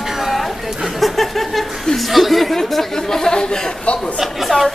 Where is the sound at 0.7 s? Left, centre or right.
Centre.